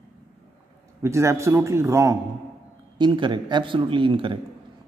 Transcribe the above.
which is absolutely wrong, incorrect, absolutely incorrect.